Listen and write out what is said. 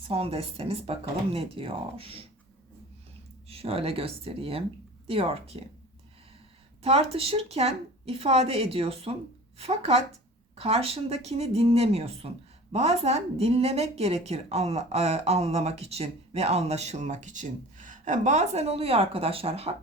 Son destemiz bakalım ne diyor. Şöyle göstereyim. Diyor ki, tartışırken ifade ediyorsun fakat karşındakini dinlemiyorsun. Bazen dinlemek gerekir anlamak için ve anlaşılmak için. Bazen oluyor arkadaşlar.